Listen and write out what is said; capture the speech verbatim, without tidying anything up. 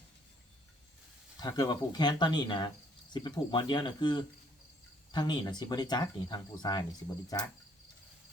ถ้าเกิดว่าผูกแขนตอนนี้นะสิไปผูกบ่อนเดียวน่ะคือ ทางนี้น่ะสิบ่ได้จัดนี่ทางผู้ชายนี่สิบ่ได้จัด